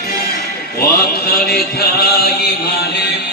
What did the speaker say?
別れた今で。